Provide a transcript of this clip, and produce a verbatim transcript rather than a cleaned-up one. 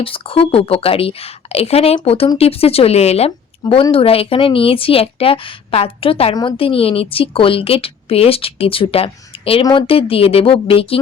খুব উপকারী। এখানে প্রথম টিপসে চলে এলাম। বন্ধুরা, এখানে নিয়েছি একটা পাত্র, তার মধ্যে নিয়ে নিচ্ছি কোলগেট পেস্ট কিছুটা। এর মধ্যে দিয়ে দেব বেকিং।